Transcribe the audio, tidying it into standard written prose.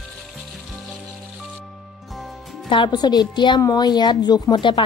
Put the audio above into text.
তাৰপাছত এতিয়া মই ইয়াত জোখমতে।